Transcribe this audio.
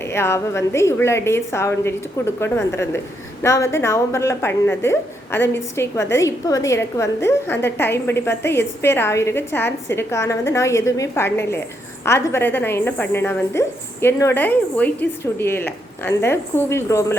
அவ வந்து இவ்வளோ டேஸ் ஆகும்னு சொல்லிட்டு கொடுக்கணும் வந்துருந்து. நான் வந்து நவம்பரில் பண்ணது, அதை மிஸ்டேக் வந்தது. இப்போ வந்து எனக்கு வந்து அந்த டைம் படி பார்த்தா எக்ஸ்பயர் ஆகிருக்க சான்ஸ் இருக்குது. ஆனால் வந்து நான் எதுவுமே பண்ணலை. அது பிறகு நான் என்ன பண்ணேன்னா வந்து என்னோடய ஒய்டி ஸ்டுடியோவில் அந்த கூகுள் குரோமில்.